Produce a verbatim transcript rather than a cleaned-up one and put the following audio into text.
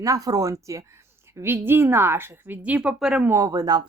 На фронті, від дій наших, від дій по перемовинам.